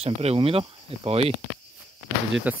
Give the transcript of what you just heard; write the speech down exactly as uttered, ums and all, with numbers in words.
Sempre umido, e poi la vegetazione.